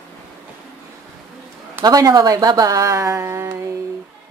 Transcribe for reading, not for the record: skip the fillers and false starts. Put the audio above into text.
Bye-bye na, bye-bye, bye-bye.